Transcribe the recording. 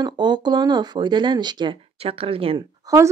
Oqilona foydalanishga chaqirilgan. Hozir.